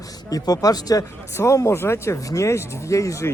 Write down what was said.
I popatrzcie, co możecie wnieść w jej życie.